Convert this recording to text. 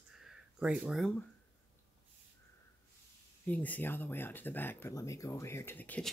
Great room. You can see all the way out to the back, but let me go over here to the kitchen.